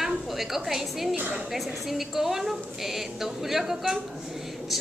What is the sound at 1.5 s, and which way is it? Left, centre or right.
A woman's voice, centre.